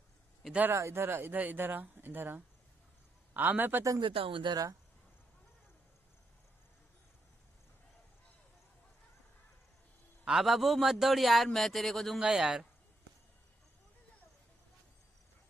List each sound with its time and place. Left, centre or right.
0.7 s speech: right
4.0 s speech: right
10.2 s a man's voice: centre
12.2 s a man's voice: centre